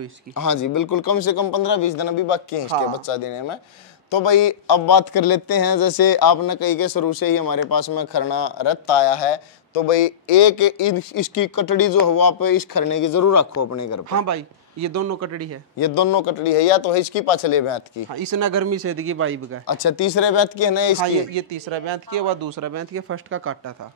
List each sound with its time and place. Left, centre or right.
0.3 s a man's voice: left
4.1 s a man's voice: left
10.4 s speech: left
10.9 s speech: left
14.1 s speech: right
15.8 s speech: left
18.3 s speech: right
19.6 s speech: left
21.0 s speech: right
22.6 s speech: right